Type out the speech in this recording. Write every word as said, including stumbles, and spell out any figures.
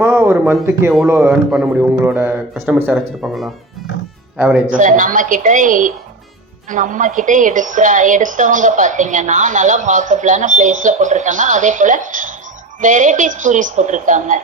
ஒரு மந்த்துக்கு எவ்வளோ ஏர்ன் பண்ண முடியும்? உங்களோட கஸ்டமர்ஸ் யாராச்சும் இருப்பாங்களா ஆவரேஜாக? சார், நம்ம கிட்ட நம்ம கிட்ட எடுக்கிற எடுத்தவங்க பாத்தீங்கன்னா நல்லா வாக்கபிளான பிளேஸ்ல போட்டிருக்காங்க. அதே போல வெரைட்டிஸ் பூரிஸ் போட்டிருக்காங்க.